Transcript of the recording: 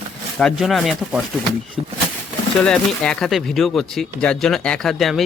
তার জন্য আমি এত কষ্ট করি। আসলে আমি এক হাতে ভিডিও করছি, যার জন্য এক হাতে আমি।